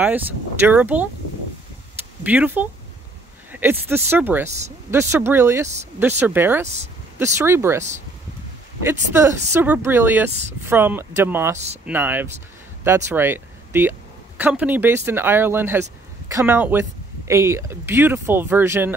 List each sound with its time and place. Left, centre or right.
0.0 s speech: centre
2.2 s speech: centre
3.8 s speech: centre
8.8 s speech: centre
11.5 s speech: right
11.8 s speech: centre